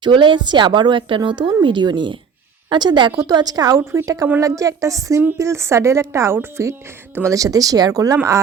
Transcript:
চলে এসেছি আবারও একটা নতুন ভিডিও নিয়ে। আচ্ছা দেখো তো আজকে আউটফিটটা কেমন লাগছে, একটা সিম্পল সাডেল একটা আউটফিট তোমাদের সাথে শেয়ার করলাম। আর